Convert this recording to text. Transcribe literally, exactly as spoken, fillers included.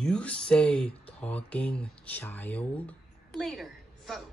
You say talking child? Later. So.